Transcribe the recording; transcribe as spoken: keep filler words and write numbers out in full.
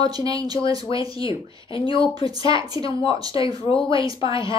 Guardian angel is with you, and you're protected and watched over always by